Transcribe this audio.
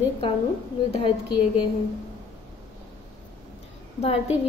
कानून निर्धारित किए गए हैं। भारतीय।